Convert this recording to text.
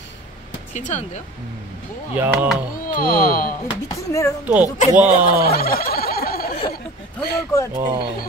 괜찮은데요? 우와. 이야, 우와. 밑으로 내려가면 또 더 좋겠네. 와. 더 좋을 것 같아. 와.